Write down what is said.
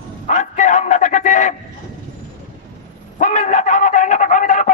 আজকে আমরা দেখেছি কুমিল্লাতে আমাদের নেতা কর্মীদের উপর।